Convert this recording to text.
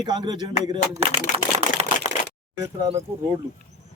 కాంగ్రెస్ జెండా ఎగిరేయాలని చెప్పి క్షేత్రాలకు రోడ్లు.